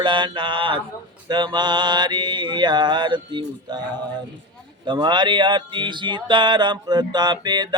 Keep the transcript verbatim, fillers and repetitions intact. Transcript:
ભોળાનાથ, તમારી આરતી ઉતારું, તમારી આરતી સીતારામ પ્રતાપે.